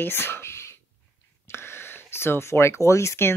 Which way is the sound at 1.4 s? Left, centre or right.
Left.